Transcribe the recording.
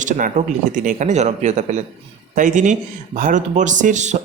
নাটক লিখে তিনি এখানে জনপ্রিয়তা পেলেন। তাই তিনি ভারতবর্ষের